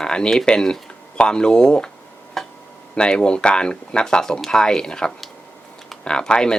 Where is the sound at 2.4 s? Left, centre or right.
Centre.